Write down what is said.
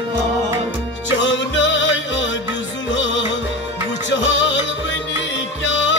چاوناے آبِ زلال، وٕچھ حال بنی کیٛاہ۔